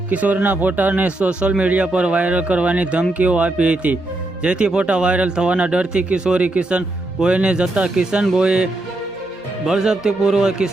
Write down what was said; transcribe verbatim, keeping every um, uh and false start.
કિશોરના ફોટાને social media પર viral કરવાની ધમકીઓ આપી હતી. જેથી ફોટા વાયરલ થવાના ડરથી કિશોરી કિશન બોયને જતા કિશન બોયે બળજબરીપૂર્વક.